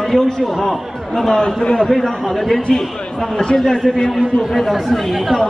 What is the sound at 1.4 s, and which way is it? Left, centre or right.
Speech, left.